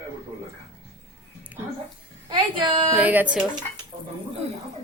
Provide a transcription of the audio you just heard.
এই যে। হয়ে গেছে ওর।